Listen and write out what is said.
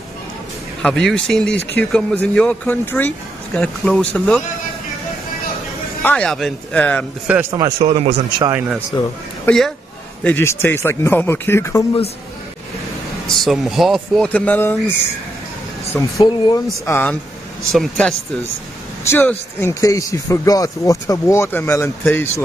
Have you seen these cucumbers in your country? Let's get a closer look. I haven't. The first time I saw them was in China, so. But yeah, they just taste like normal cucumbers. Some half watermelons, some full ones, and some testers. Just in case you forgot what a watermelon tastes like.